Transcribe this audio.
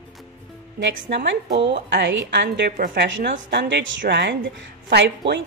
Next naman po ay under Professional Standard Strand 5.